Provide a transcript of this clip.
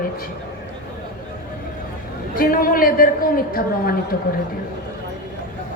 হয়েছে। তৃণমূল এদেরকেও মিথ্যা প্রমাণিত করে দিল।